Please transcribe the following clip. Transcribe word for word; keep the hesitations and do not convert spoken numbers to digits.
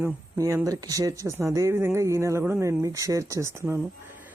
మీ అందరికీ షేర్ చేస్తున్నాను. అదేవిధంగా ఈ నెల కూడా నేను మీకు షేర్ చేస్తున్నాను.